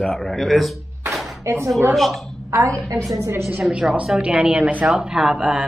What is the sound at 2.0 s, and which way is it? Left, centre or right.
Speech, centre.